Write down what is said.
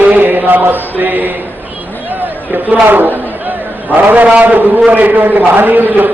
నమస్తే. చెప్తున్నారు వరదరాజ గురువు అనేటువంటి మహనీయులు.